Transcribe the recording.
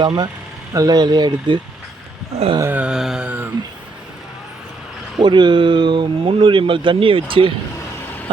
இல்லாமல் நல்ல இலையாக எடுத்து ஒரு 300 ml தண்ணியை வச்சு.